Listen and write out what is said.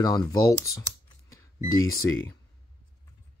On volts DC.